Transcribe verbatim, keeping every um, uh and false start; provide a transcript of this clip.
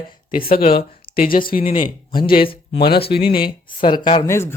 ते सगळं तेजस्विनीने म्हणजेच मनस्विनीने सरकारनेच.